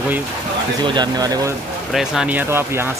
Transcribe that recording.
कोई किसी को जानने वाले को परेशानी है तो आप यहाँ।